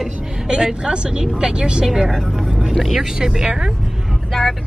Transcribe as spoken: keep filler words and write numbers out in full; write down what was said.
Heet het Brasserie? Kijk, hier is C B R. Nou, hier is C B R. Daar heb ik